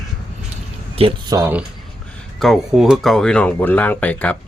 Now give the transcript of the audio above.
72 เก้าคู่คือเก้าพี่น้องบนล่างไปกลับ